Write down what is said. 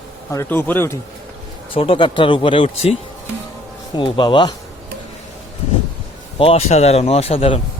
আমরা একটু উপরে উঠি, ছোট কাটরার উপরে উঠছি। ও বাবা, অসাধারণ অসাধারণ।